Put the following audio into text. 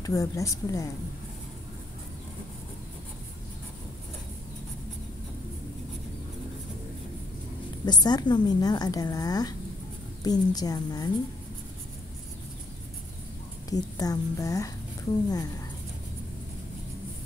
12 bulan. Besar nominal adalah pinjaman ditambah bunga.